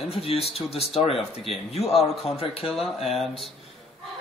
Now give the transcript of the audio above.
Introduced to the story of the game. You are a contract killer and